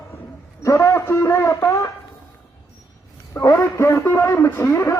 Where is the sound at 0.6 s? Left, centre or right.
Left.